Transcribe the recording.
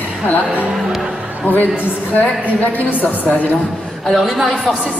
Voilà. On va être discret. Et voilà qui nous sort ça, dis donc. Alors, les maris forcés,